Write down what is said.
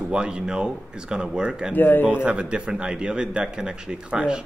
What you know is going to work, and both have a different idea of it that can actually clash.